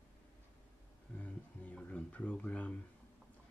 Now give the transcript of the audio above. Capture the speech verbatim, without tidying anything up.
En nu run program.